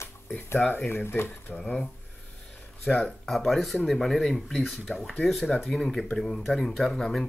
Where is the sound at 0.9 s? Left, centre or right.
Left.